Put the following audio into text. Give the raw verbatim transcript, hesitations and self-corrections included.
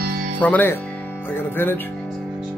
From an amp. I got a vintage.